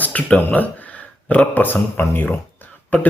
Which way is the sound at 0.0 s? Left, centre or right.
Left.